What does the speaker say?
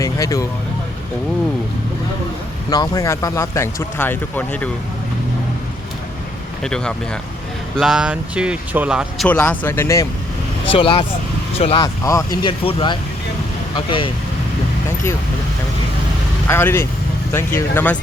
งให้ดูโอ้น้องพนักงานต้อนรับแต่งชุดไทยทุกคนให้ดู ให้ดูครับนี่ฮะ ร้านชื่อโชลัสโชลัส right? The name โชลัสโชลัสอ๋อ Indian food, right? Okay, thank you. I already, thank you. Namaste.